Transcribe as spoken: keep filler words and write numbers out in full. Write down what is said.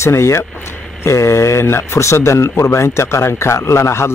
Fursaddan warbaahinta qaranka lana.